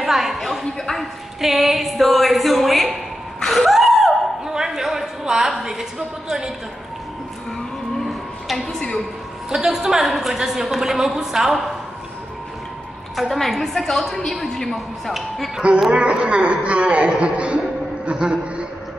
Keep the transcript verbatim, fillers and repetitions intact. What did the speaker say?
Vai. É horrível. Ai. três, dois, um e... Não é meu, é suave. É tipo a putonita. É impossível. Eu tô acostumada com coisa assim, eu como limão com sal. Eu também. Mas isso aqui é outro nível de limão com sal.